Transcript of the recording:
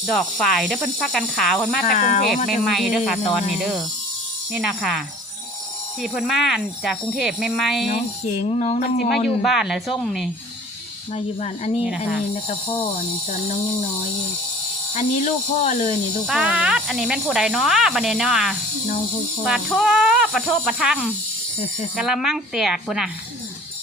ดอกฝ่ายเด้อเพิ่นพากันขาวเพิ่นมาจากกรุงเทพใหม่ๆเด้อค่ะ ตอนนี้เด้อนี่นะคะที่เพิ่นมาจากกรุงเทพใหม่ น้องเจ๋งน้อง ๆเพิ่นสิมาอยู่บ้านแหละส่งนี่ มาอยู่บ้านอันนี้ นี่นะคะ อันนี้นะกับพ่อเนี่ยตอนน้องยังน้อยอยู่อันนี้ลูกพ่อเลยนี่ลูกพ่อเลย ปาดอันนี้แม่นผู้ใดเนาะบัดนี้เนาะ น้องพ่อ ปะโทปะโทปะทังกะละมังแตกพุ่นน่ะ